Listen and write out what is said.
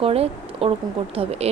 করে ওরকম করতে হবে।